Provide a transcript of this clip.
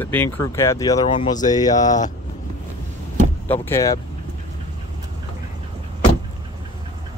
It being crew cab, the other one was a double cab.